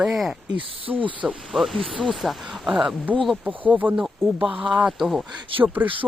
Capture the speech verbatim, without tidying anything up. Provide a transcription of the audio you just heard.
Ісуса, Ісуса було поховано у багатого, що прийшов.